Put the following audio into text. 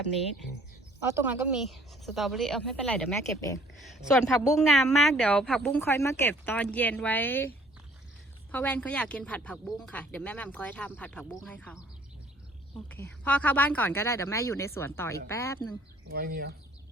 บนี้ อ๋อตรงนั้นก็มีสตรอเบอรี่เอาไม่เป็นไรเดี๋ยวแม่เก็บเอง ส่วนผักบุ้งงามมากเดี๋ยวผักบุ้งค่อยมาเก็บตอนเย็นไว้ เพราะแว่นเขาอยากกินผัดผักบุ้งค่ะ เดี๋ยวแม่แหม่มค่อยทำผัดผักบุ้งให้เขา โอเคพ่อเข้าบ้านก่อนก็ได้เดี๋ยวแม่อยู่ในสวนต่ออีกแป๊บนึง ไว้เนี่ย.